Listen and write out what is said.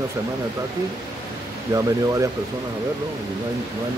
Una semana está aquí, ya han venido varias personas a verlo y no hay.